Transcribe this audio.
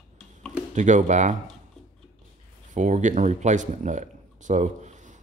to go by for getting a replacement nut. So.